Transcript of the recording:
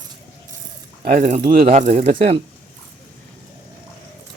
এই দেখেন দুধের ধার দেখে দেখছেন।